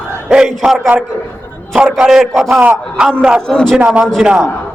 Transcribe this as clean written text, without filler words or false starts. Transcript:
এই সরকারের কথা আমরা শুনছি না, মানছি না।